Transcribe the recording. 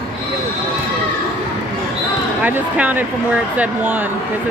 I just counted from where it said 1 because